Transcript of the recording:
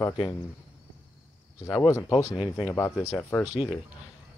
Fucking, because I wasn't posting anything about this at first either.